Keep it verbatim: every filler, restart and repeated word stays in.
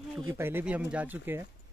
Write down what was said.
क्योंकि पहले भी हम जा चुके हैं।